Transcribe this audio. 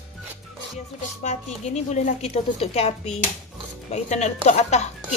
Dia sudah sebati gini, bolehlah kito tutup ke api. Sebab kito nok letok atah kek.